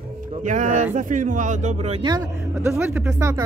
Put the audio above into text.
Я зафільмувала. Доброго дня. Дозвольте представити.